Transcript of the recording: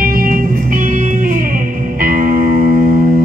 (no speech)